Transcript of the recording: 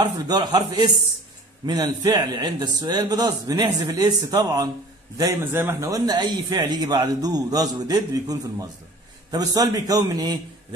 حرف الجر، حرف s من الفعل عند السؤال ب does، بنحذف ال s طبعا دايما زي ما إحنا قلنا، اي فعل يجي بعد do، does و did بيكون في المصدر. طب السؤال بيتكون من إيه؟